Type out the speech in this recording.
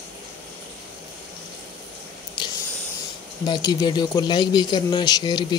बाकी वीडियो को लाइक भी करना, शेयर भी।